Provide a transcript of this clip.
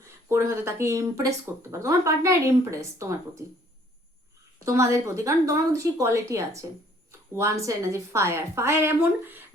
করে হয়তো তাকে ইমপ্রেস করতে পারো। তোমার পার্টনার ইমপ্রেস তোমার প্রতি, তোমাদের প্রতি, কারণ তোমার মধ্যে সেই কোয়ালিটি আছে। Wands energy, fire, fire এমন।